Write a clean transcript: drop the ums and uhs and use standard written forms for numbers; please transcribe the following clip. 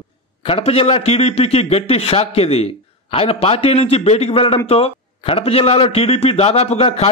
కడప జిల్లా టీడీపీకి గట్టి షాక్ ఇది. ఆయన పార్టీ నుంచి బయటికి వెళ్లడంతో కడప జిల్లాలో టీడీపీ దాదాపుగా